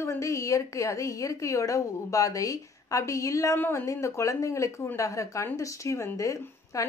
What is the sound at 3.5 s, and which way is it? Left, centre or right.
Speech, left.